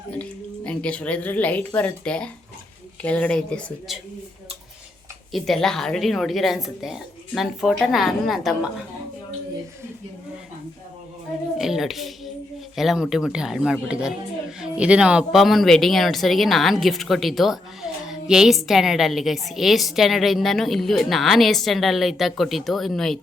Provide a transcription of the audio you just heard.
ನೋಡಿ ವೆಂಕಟೇಶ್ವರ. ಇದ್ರಲ್ಲಿ ಲೈಟ್ ಬರುತ್ತೆ, ಕೆಳಗಡೆ ಐತೆ ಸ್ವಿಚ್. ಇದೆಲ್ಲ ಆಲ್ರೆಡಿ ನೋಡಿದ್ದೀರ ಅನಿಸುತ್ತೆ. ನನ್ನ ಫೋಟೋ, ನಾನು, ನನ್ನ ತಮ್ಮ. ಇಲ್ಲಿ ನೋಡಿ, ಎಲ್ಲ ಮುಟ್ಟಿ ಮುಟ್ಟಿ ಹಾಳು ಮಾಡಿಬಿಟ್ಟಿದ್ದಾರೆ. ಇದು ನಮ್ಮ ಅಪ್ಪ ಅಮ್ಮನ ವೆಡ್ಡಿಂಗ್ ಆ್ಯನಿವರ್ಸರಿಗೆ ನಾನು ಗಿಫ್ಟ್ ಕೊಟ್ಟಿದ್ದು ಏಯ್ತ್ ಸ್ಟ್ಯಾಂಡರ್ಡಲ್ಲಿ ಗೈಸ್. ಏಯ್ತ್ ಸ್ಟ್ಯಾಂಡರ್ಡಿಂದನೂ ಇಲ್ಲಿ ನಾನು ಏಯ್ತ್ ಸ್ಟ್ಯಾಂಡರ್ಡಲ್ಲಿ ಇದ್ದಾಗ ಕೊಟ್ಟಿದ್ದು. ಇನ್ನೂ ಐತೆ.